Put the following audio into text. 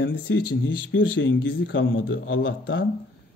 Kendisi için hiçbir şeyin gizli kalmadığı Allah'tan.